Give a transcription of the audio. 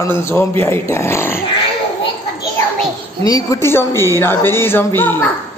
நானும் சோம்பி ஆயிட்டேன். நீ குட்டி சோம்பி, நான் பெரிய சோம்பி.